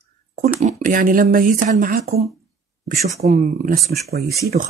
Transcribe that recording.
كل يعني لما يزعل معاكم بيشوفكم ناس مش كويسين.